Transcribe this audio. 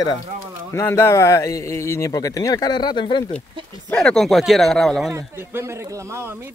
No andaba y ni porque tenía el cara de rata enfrente. Pero con cualquiera agarraba la onda. Después me reclamaba a mí.